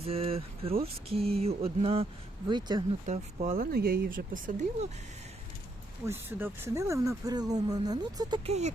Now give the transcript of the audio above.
З перовськією одна витягнута впала. Ну, я її вже посадила. Ось сюди посадила, вона переломлена. Ну, це таке, як.